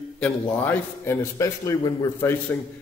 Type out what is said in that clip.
In life, and especially when we're facing